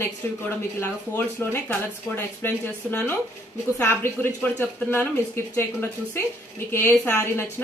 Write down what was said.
Next కూడా మీకు ఇలాగ ఫోల్డ్స్ లోనే కలర్స్ కూడా ఎక్స్ప్లెయిన్ చేస్తున్నాను. మీకు ఫ్యాబ్రిక్ గురించి కూడా చెప్తున్నాను. మీరు స్కిప్ చేయకుండా చూసి మీకు ఏ శారీ నచ్చినా.